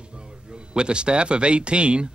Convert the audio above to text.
With a staff of 18,